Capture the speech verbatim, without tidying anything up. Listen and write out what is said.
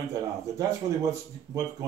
That out, that that's really what's, what's going.